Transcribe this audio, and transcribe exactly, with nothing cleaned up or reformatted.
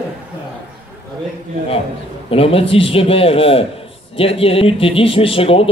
Avec, euh... Alors Mathis Debert, euh, dernière minute et dix-huit secondes.